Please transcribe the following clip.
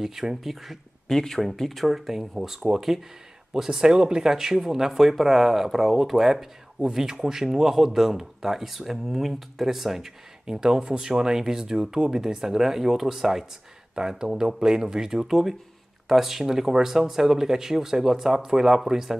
Picture in Picture, in Picture, tem roscou aqui. Você saiu do aplicativo, né, foi para outro app, o vídeo continua rodando, tá? Isso é muito interessante. Então funciona em vídeos do YouTube, do Instagram e outros sites, tá? Então deu play no vídeo do YouTube, tá assistindo ali, conversando, saiu do aplicativo, saiu do WhatsApp, foi lá para o Instagram.